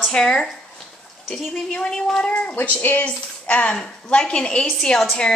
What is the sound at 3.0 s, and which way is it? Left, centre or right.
A woman's voice, left.